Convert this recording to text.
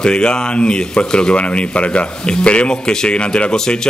De Gan y después creo que van a venir para acá. Esperemos que lleguen ante la cosecha.